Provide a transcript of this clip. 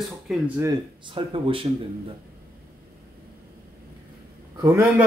속해인지 살펴보시면 됩니다. 금연.